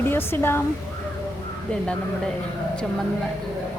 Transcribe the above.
Videos ഇടാം. ഇതുണ്ട നമ്മുടെ ചുമന്ന.